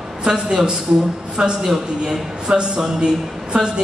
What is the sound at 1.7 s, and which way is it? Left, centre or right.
A man's voice, right.